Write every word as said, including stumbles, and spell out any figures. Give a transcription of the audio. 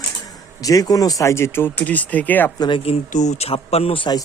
যে কোনো সাইজে চৌত্রিশ থেকে আপনারা কিন্তু ছাপ্পান্ন সাইজ।